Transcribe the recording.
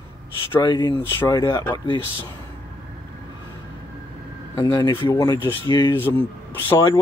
Straight in and straight out like this. And then if you want to just use them sideways.